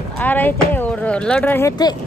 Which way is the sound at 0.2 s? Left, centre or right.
Centre.